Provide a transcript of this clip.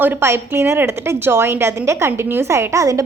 ഒരു pipe cleaner എടുത്തിട്ട് joint അതിന്റെ കണ്ടിന്യൂസ് ആയിട്ട് അതിന്റെ